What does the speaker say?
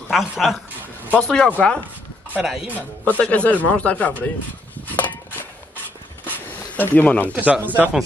Tá. Posso ligar o carro? Espera aí, mano. Para te aquecer as mãos, está a ficar frio. E o meu nome? Já.